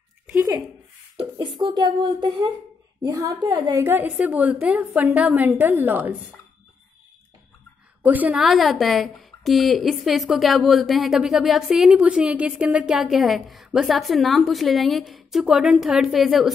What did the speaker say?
ठीक है, तो इसको क्या बोलते हैं, यहाँ पे आ जाएगा, इसे बोलते हैं fundamental laws. Question आ जाता है कि इस फेज को क्या बोलते हैं। कभी कभी आपसे ये नहीं पूछेंगे कि इसके अंदर क्या क्या है, बस आपसे नाम पूछ ले जाएंगे। जो quadrant third phase है।